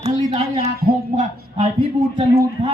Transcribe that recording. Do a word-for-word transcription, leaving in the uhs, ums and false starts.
คลินายาคมครับไอพี่บูลจรูนภา